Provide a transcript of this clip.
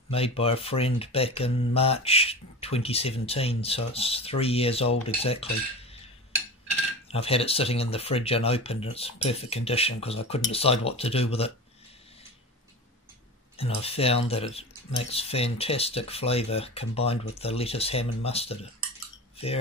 Made by a friend back in March 2017, so it's 3 years old exactly. I've had it sitting in the fridge unopened and it's in perfect condition because I couldn't decide what to do with it. And I've found that it makes fantastic flavour combined with the lettuce, ham and mustard. Very